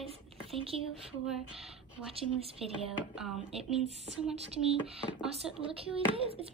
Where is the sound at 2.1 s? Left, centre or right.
Right.